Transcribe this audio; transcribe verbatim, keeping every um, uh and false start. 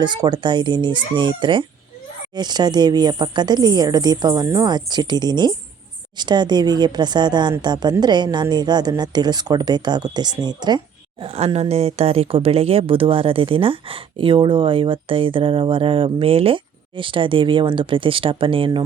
ತಿಳಿಸ್ಕೊಡ್ತಾ ಇದ್ದೀನಿ ಸ್ನೇಹಿತರೆ. ಜ್ಯೇಷ್ಠಾದೇವಿಯ ಪಕ್ಕದಲ್ಲಿ ಎರಡು ದೀಪವನ್ನು ಹಚ್ಚಿಟ್ಟಿದ್ದೀನಿ. ಜ್ಯೇಷ್ಠಾದೇವಿಗೆ ಪ್ರಸಾದ ಅಂತ ಬಂದರೆ ನಾನೀಗ ಅದನ್ನು ತಿಳಿಸ್ಕೊಡ್ಬೇಕಾಗುತ್ತೆ ಸ್ನೇಹಿತರೆ. ಹನ್ನೊಂದನೇ ತಾರೀಕು ಬೆಳಗ್ಗೆ ಬುಧವಾರದ ದಿನ ಏಳು ಐವತ್ತೈದರವರ ಮೇಲೆ ಜ್ಯೇಷ್ಠಾದೇವಿಯ ಒಂದು ಪ್ರತಿಷ್ಠಾಪನೆಯನ್ನು.